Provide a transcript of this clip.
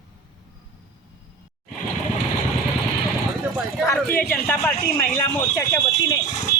Bharatiya Janata party महिला मोर्चाच्या वतीने.